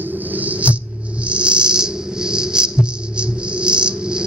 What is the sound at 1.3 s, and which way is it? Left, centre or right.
Music, right.